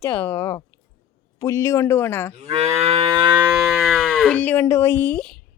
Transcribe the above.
ചോ പുല്ല് കൊണ്ടുപോണാ? പുല്ല് കൊണ്ടുപോയി.